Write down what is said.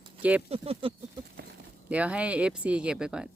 เก็บ เดี๋ยวให้ FC เก็บไปก่อน